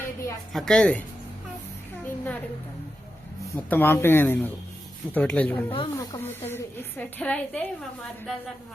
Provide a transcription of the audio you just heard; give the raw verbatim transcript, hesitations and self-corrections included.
అక్క ఇది. నిన్ను అడుగుతాను. మొత్తం వామిటింగ్ అయింది మీకు మొత్తం. ఎట్లా చూడండి. ముఖం మొత్తం. ఈ స్వెటర్ అయితే మా మరదలు.